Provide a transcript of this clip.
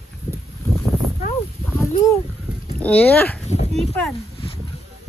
आलू. ही पण.